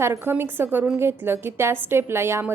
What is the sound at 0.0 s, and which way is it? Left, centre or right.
A woman's voice, right.